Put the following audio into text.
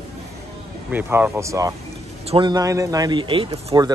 Give me a powerful saw. $29.98 for the